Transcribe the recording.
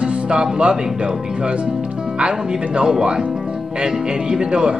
Just stopped loving though, because I don't even know why. And even though it